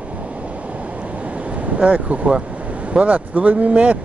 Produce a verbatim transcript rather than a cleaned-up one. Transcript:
Ecco qua, guardate dove mi metto.